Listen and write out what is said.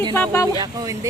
Ipabaw. Ako, hindi.